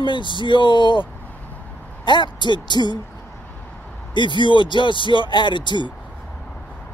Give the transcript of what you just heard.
Your aptitude if you adjust your attitude.